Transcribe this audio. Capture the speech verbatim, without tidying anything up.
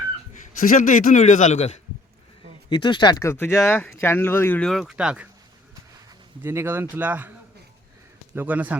सुशांत, तू इथून व्हिडिओ चालू कर, इथून स्टार्ट कर. तुझ्या चॅनलवर व्हिडिओ टाक, जेणेकरून तुला लोकांना सांग.